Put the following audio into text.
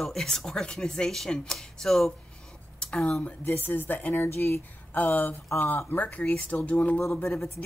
Is organization. So this is the energy of Mercury still doing a little bit of its